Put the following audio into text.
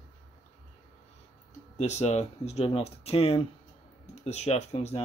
This is driven off the can. This shaft comes down.